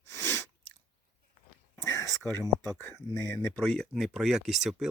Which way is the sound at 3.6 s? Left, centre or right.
Centre.